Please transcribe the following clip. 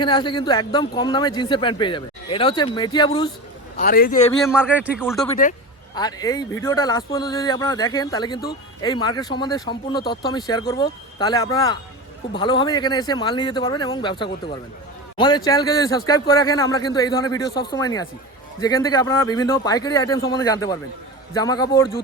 এখানে আসলে কিন্তু একদম কম দামে জিন্সের প্যান্ট পেয়ে যাবেন। এটা হচ্ছে মেটিয়াবুরুজ, আর এই যে এভিএম মার্কেটের ঠিক উল্টো পিঠে। আর এই ভিডিওটা লাস্ট পর্যন্ত যদি আপনারা দেখেন তাহলে কিন্তু এই মার্কেট সম্বন্ধে সম্পূর্ণ তথ্য আমি শেয়ার করব। তাহলে আপনারা খুব ভালোভাবেই এখানে এসে মাল নিয়ে যেতে পারবেন এবং ব্যবসা করতে পারবেন। আমাদের চ্যানেলকে যদি সাবস্ক্রাইব করে রাখেন, আমরা কিন্তু এই ধরনের ভিডিও সবসময় নিয়ে আসি, যেখান থেকে আপনারা বিভিন্ন পাইকারি আইটেম সম্বন্ধে জানতে পারবেন, জামা কাপড়, জুতো।